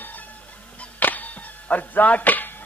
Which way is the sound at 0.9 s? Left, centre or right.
Left.